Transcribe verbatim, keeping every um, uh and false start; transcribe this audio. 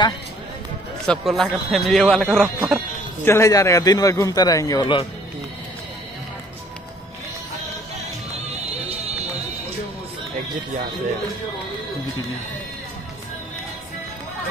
सबको लाकर फैमिली वाले को रख पर चले जा रहे हैं, दिन भर घूमते रहेंगे वो लोग। एग्जिट यहाँ से।